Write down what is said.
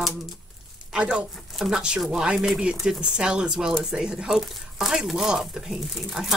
I'm not sure why. Maybe it didn't sell as well as they had hoped. I love the painting.